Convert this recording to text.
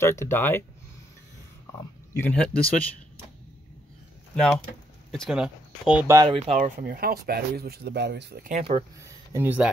Start to die, you can hit the switch. Now it's going to pull battery power from your house batteries, which is the batteries for the camper, and use that.